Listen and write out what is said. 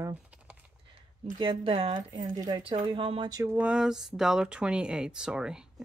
Get that. And did I tell you how much it was? $1.28, sorry.